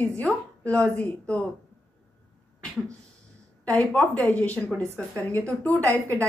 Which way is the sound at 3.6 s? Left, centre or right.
Centre.